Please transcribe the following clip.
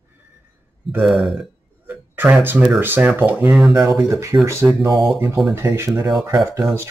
The transmitter sample in, that'll be the pure signal implementation that Elecraft does.